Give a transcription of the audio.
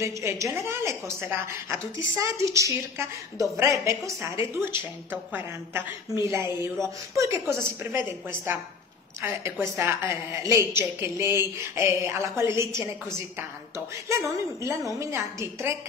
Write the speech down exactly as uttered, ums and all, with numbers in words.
Generale costerà a tutti i sardi circa, dovrebbe costare duecentoquarantamila euro. Poi che cosa si prevede in questa Eh, questa eh, legge che lei, eh, alla quale lei tiene così tanto? La, non, la nomina di tre